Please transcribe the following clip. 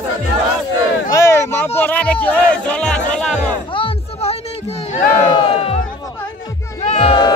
ए मां बोरा देखियो, ए झोला झोला। हंस वाहिनी की।